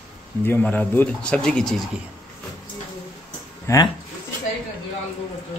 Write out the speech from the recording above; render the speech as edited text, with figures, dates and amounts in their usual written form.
ये हमारा दूध सब्जी की चीज़ की है, हैं?